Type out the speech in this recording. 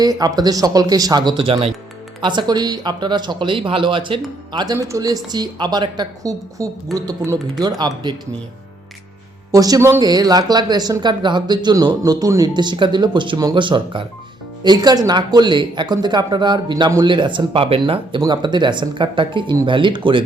আপনাদের সকলকে স্বাগত জানাই। আশা করি আপনারা সকলেই ভালো আছেন। আজ আমি চলে এসেছি আবার একটা খুব খুব গুরুত্বপূর্ণ ভিডিওর আপডেট নিয়ে। পশ্চিমবঙ্গে লাখ লাখ রেশন কার্ড গ্রাহকদের জন্য নতুন নির্দেশিকা দিল পশ্চিমবঙ্গ সরকার। এই কাজ না করলে এখন থেকে আপনারা আর বিনামূল্যে রেশন পাবেন না এবং আপনাদের রেশন কার্ডটাকে ইনভ্যালিড করে।